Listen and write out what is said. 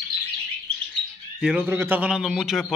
Y el otro que está sonando mucho es